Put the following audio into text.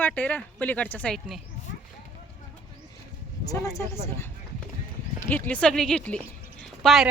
वाटे रा पलीकडच्या साईडने. चला चला चला. घेतली सगळी घेतली पायऱ्या.